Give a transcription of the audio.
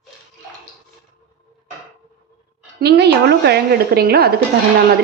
நீங்கள் எவ்வளோ கிழங்கு எடுக்கிறீங்களோ அதுக்கு தகுந்த மாதிரி.